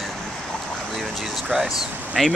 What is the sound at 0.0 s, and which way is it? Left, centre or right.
Vehicle, centre.